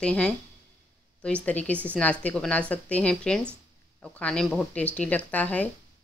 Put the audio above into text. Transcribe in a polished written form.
हैं। तो इस तरीके से इस नाश्ते को बना सकते हैं फ्रेंड्स, और खाने में बहुत टेस्टी लगता है।